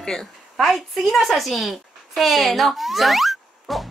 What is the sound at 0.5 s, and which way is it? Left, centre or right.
A woman's voice, centre.